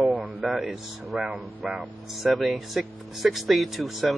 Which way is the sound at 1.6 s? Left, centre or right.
Centre.